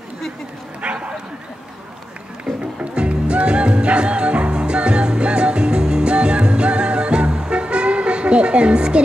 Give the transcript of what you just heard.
Jeg ønsker.